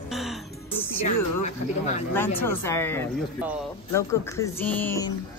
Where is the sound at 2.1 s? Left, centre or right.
Centre.